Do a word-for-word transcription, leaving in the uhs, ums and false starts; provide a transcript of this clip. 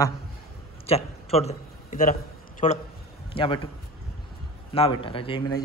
हाँ चल छोड़ दे, इधर आ, छोड़ो, यहाँ बैठो ना बेटा, रजाई में नहीं।